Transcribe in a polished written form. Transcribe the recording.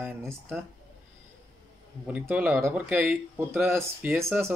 En esta. Bonito, la verdad, porque hay otras piezas.